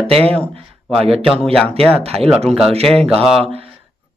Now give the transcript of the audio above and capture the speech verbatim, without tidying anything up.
Té và giờ cho nuôi dạng thế thấy là trong cờ xe cờ họ.